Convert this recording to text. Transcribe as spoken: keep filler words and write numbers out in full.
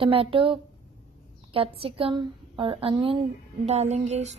Tomato, capsicum और onion डालेंगे।